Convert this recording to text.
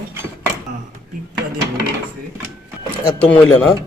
পিঁপড়া দিয়ে ভরে গেছে। এত ময়লা না?